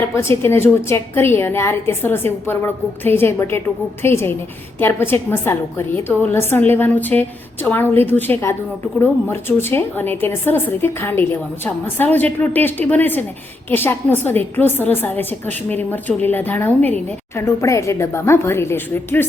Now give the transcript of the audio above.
પછી તેને જો ચેક કરીએ અને આ રીતે સરસ એવું પરવળ કૂક થઈ જાય, બટેટું કૂક થઈ જાય ને ત્યાર પછી એક મસાલો કરીએ. તો લસણ લેવાનું છે, ચવાણું લીધું છે, આદુનો ટુકડો, મરચું છે અને તેને સરસ રીતે ખાંડી લેવાનું છે. આ મસાલો જેટલો ટેસ્ટી બને છે ને કે શાકનો સ્વાદ એટલો સરસ આવે છે. કશ્મીરી મરચું, લીલા ધાણા ઉમેરીને ઠંડુ પડે એટલે ડબ્બામાં ભરી લેશું. એટલું.